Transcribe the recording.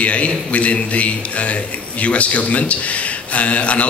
within the US government, and a